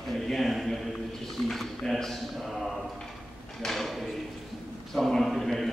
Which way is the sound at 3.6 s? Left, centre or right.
Centre.